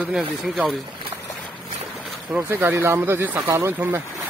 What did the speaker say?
ꯍꯧꯖꯤꯛ ꯏꯁꯤꯡ ꯆꯥꯎꯔꯤꯁꯦ꯫ ꯁꯣꯔꯣꯛꯁꯦ ꯒꯥꯔꯤ ꯂꯥꯝꯕꯗ ꯍꯧꯖꯤꯛ ꯆꯀꯥ ꯂꯣꯏ ꯊꯨꯝꯃꯦ꯫